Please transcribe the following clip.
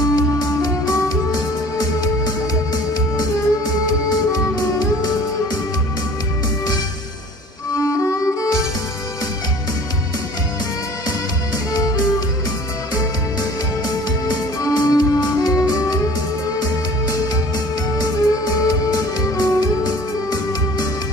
(no speech)